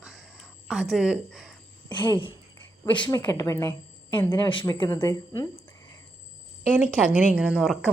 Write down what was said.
അത് ഹേയ്, വിഷമിക്കണ്ട പെണ്ണെ, എന്തിനാ വിഷമിക്കുന്നത്? എനിക്കങ്ങനെ ഇങ്ങനെയൊന്നും ഉറക്കം.